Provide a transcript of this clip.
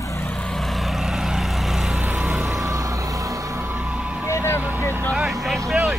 Can't ever get nothing. Hey, Billy.